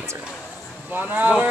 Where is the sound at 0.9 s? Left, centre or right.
Right.